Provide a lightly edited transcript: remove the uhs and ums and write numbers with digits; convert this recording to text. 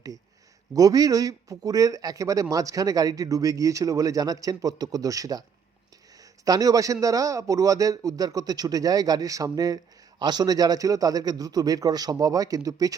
গভীর ওই পুকুরের একেবারে মাঝখানে গাড়িটি ডুবে গিয়েছিল বলে জানাচ্ছেন প্রত্যক্ষদর্শীরা। স্থানীয় বাসিন্দারা পড়ুয়াদের উদ্ধার করতে ছুটে যায়। গাড়ির সামনে আসনে যারা ছিল তাদেরকে দ্রুত বের করা সম্ভব হয়, কিন্তু পেছন।